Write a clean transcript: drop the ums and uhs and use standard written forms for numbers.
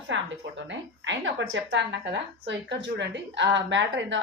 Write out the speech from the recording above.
Family ఫోటోనే. And ఒకటి చెప్తా అన్నా కదా, సో ఇక్కడ చూడండి ఆ మ్యాటర్ ఏందో.